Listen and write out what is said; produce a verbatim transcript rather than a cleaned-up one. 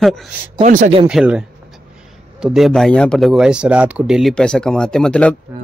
कौन सा गेम खेल रहे हैं? तो देव भाई यहाँ पर देखो गाइस रात को डेली पैसा कमाते हैं, मतलब।